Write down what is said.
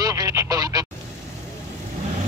Mówić, bo.